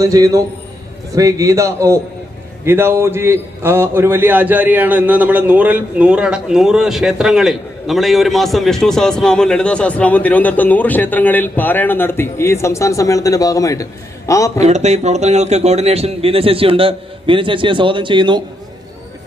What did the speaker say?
ചെയ്യുന്നു. ശ്രീ ഗീത ഓ ജി ഒരു വലിയ ആചാര്യയാണ്. ഇന്ന് നമ്മൾ 100 ക്ഷേത്രങ്ങളിൽ നമ്മൾ ഈ ഒരു മാസം വിഷ്ണു സഹസ്രനാമം, ലളിതാ സഹസ്രനാമം തിരുവനന്തപുരത്ത് 100 ക്ഷേത്രങ്ങളിൽ പാരായണം നടത്തി ഈ സംസ്ഥാന സമ്മേളനത്തിന്റെ ഭാഗമായിട്ട്. ഇവിടുത്തെ ഈ പ്രവർത്തനങ്ങൾക്ക് കോർഡിനേഷൻ ബീനചേച്ചിയുണ്ട്. ബീനചേച്ചിയെ സ്വാഗതം ചെയ്യുന്നു.